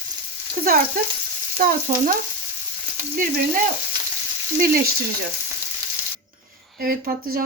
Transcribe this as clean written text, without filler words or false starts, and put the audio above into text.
Kızartıp daha sonra birbirine birleştireceğiz. Evet, patlıcan.